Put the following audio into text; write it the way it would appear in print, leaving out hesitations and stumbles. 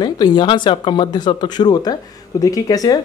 तो यहाँ से आपका मध्य सप्तक शुरू होता है। तो देखिए कैसे है।